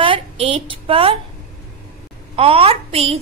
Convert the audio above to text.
8 पर और पेज।